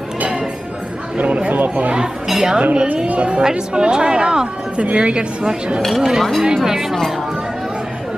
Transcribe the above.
I don't want to fill up on Yummy. I just want to try it all. It's a very good selection. Ooh. Wonderful.